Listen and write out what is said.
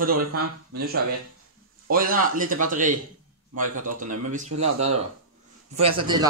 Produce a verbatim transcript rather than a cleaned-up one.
För dålig skärm, men nu kör vi. Oj, den har lite batteri. Mario Kart åtta nu, men vi ska ladda då. Får jag sätta i.